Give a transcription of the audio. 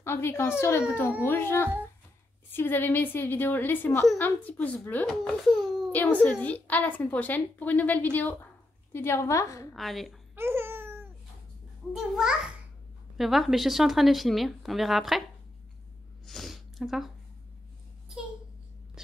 En cliquant sur le bouton rouge. Si vous avez aimé cette vidéo, laissez-moi un petit pouce bleu. Et on se dit à la semaine prochaine pour une nouvelle vidéo. Tu dis au revoir? Allez. Au revoir. Je vais voir, mais je suis en train de filmer. On verra après. D'accord?